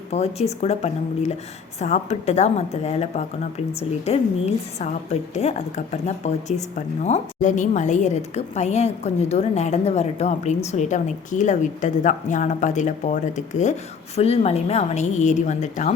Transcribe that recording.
Purchase கூட பண்ண முடியல. சாப்பிட்டு தான் மற்ற வேலை பார்க்கணும் அப்படின்னு சொல்லிட்டு மீல்ஸ் சாப்பிட்டு அதுக்கப்புறம் தான் பர்ச்சேஸ் பண்ணோம். பழனி மலை ஏறதுக்கு பையன் கொஞ்சம் தூரம் நடந்து வரட்டும் அப்படின்னு சொல்லிட்டு அவனை கீழே விட்டது தான். யானைப்பாதையில் போகிறதுக்கு ஃபுல் மலையுமே அவனையும் ஏறி வந்துட்டான்.